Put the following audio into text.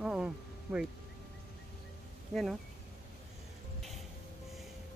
Oo, wait. Yan oh.